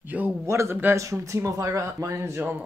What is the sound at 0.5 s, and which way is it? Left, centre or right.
Speech, right.